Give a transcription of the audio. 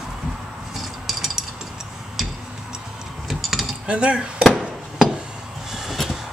And there.